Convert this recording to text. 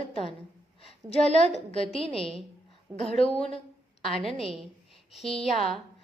जलद गतीने घडवून आणणे ही या.